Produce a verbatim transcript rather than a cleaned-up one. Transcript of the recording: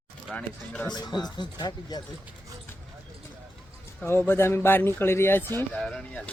પ્રાણી સંગ્રહાલયમાં. તો હવે બધા અમે બહાર નીકળી રહ્યા છીએ. અરણ્યા.